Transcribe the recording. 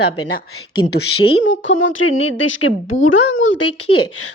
যাবে না। কিন্তু সেই মুখ্যমন্ত্রীর নির্দেশকে বুড়ো আঙুল দেখিয়ে।